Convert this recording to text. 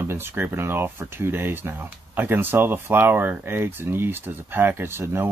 I've been scraping it off for 2 days now. I can sell the flour, eggs, and yeast as a package so no